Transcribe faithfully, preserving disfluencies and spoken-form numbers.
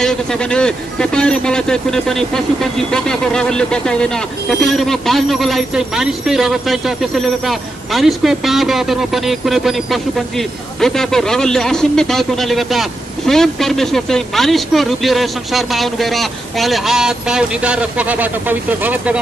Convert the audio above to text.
चाहिएको छ भने तपाईँ र मलाई चाहिँ कुनै पनि पशु पन्छी बोकाको रगतले बचाउँदैन। तपाईँ र म बाँच्नको लागि चाहिँ मानिसकै रगत चाहिन्छ। त्यसैले गर्दा मानिसको पाप र अधर्म पनि कुनै पनि पशु पन्छी बोकाको रगतले असम्भव भएको हुनाले गर्दा स्वयं परमेश्वर चाहिँ मानिसको रूप लिएर संसारमा आउनुभयो र उहाँले हात, पाउ, निधार र कोखाबाट पवित्र रगत बगाउनु।